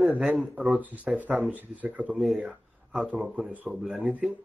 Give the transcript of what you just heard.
Δεν ρώτησε στα 7,5 δισεκατομμύρια άτομα που είναι στον πλανήτη.